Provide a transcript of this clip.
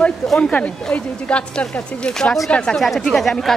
কোনখানে? এই যে গাছটার কাছে, যে গাছটার কাছে। আচ্ছা ঠিক আছে, আমি।